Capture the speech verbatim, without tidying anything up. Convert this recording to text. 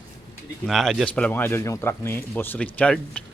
Na-adjust pala, mga idol, yung truck ni Boss Richard.